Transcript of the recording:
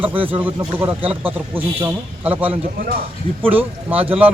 ఆంధ్రప్రదేశ్ విడగొట్టినప్పుడు కూడా కీలక పాత్ర పోషించాము కలపాలని చెప్పి. ఇప్పుడు మా జిల్లాలో.